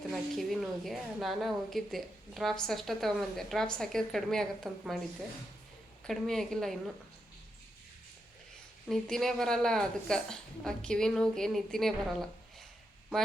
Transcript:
ನಾ ಕಿವಿ ನೋವಿಗೆ ನಾನು ಹೋಗಿದ್ದೆ, ಡ್ರಾಪ್ಸ್ ಅಷ್ಟೇ ತೊಗೊಂಬಂದೆ. ಡ್ರಾಪ್ಸ್ ಹಾಕಿದ್ರೆ ಕಡಿಮೆ ಆಗತ್ತಂತ ಮಾಡಿದ್ದೆ, ಕಡಿಮೆ ಆಗಿಲ್ಲ ಇನ್ನೂ. ನಿದ್ದೆನೇ ಬರಲ್ಲ ಅದಕ್ಕೆ, ಆ ಕಿವಿ ನೋವಿಗೆ ನಿದ್ದೆನೇ ಬರಲ್ಲ.